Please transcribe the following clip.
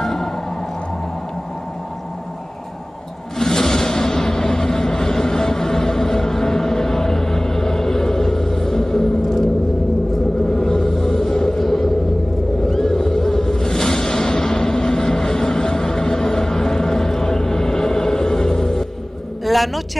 La noche.